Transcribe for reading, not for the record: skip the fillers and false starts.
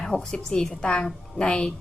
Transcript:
64 สตางค์ใน